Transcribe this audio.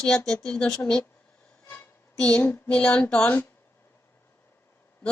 33.3 million ton.